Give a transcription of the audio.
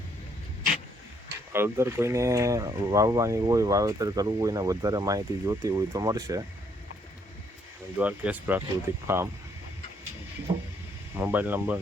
હળદર કોઈને વાવવાની હોય, વાવેતર કરવું હોય ને વધારે માહિતી જોતી હોય તો મળશે. દ્વારકેશ પ્રાકૃતિક farm, mobile number.